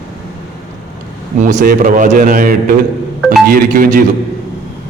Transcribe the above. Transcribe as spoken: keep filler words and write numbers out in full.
മൂസയെ പ്രവാചകനായിട്ട് അംഗീകരിക്കുകയും ചെയ്തു.